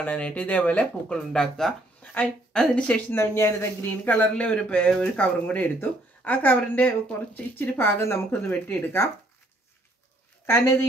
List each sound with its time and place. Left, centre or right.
0.0 s speech: left
1.1 s speech: centre
2.0 s speech: left
3.1 s speech: left
3.9 s speech: left
7.6 s speech: left
8.5 s speech: left
10.4 s a woman's voice: left